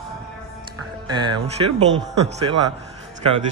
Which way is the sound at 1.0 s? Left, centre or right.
Centre.